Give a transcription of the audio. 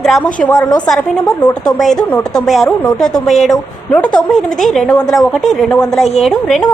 గ్రామ శివారులో survey number 195, 196, 197, 198, 201, 207, 2.